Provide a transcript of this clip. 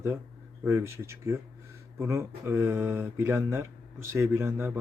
Böyle bir şey çıkıyor. Bunu bilenler, bu S bilenler.